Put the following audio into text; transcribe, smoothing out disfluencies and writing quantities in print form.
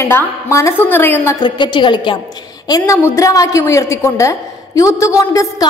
മനസ്സു നിറയുന്ന ക്രിക്കറ്റ് കളിക്കാം എന്ന മുദ്രാവാക്യമുയർത്തിക്കൊണ്ട് യൂത്ത് കോൺഗ്രസ്.